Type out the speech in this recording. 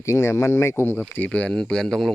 จริงเนี่ยมันไม่คุ้มกับที่เปือนต้องลง